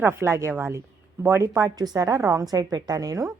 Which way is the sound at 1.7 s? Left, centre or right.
Right.